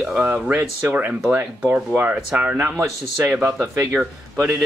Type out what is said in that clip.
Red, silver, and black barbed wire attire. Not much to say about the figure, but it